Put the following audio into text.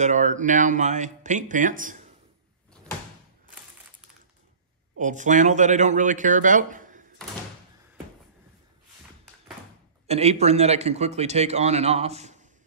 That are now my paint pants. Old flannel that I don't really care about. An apron that I can quickly take on and off.